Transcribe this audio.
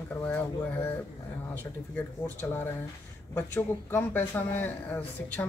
करवाया हुआ है, यहाँ सर्टिफिकेट कोर्स चला रहे हैं। बच्चों को कम पैसा में शिक्षा।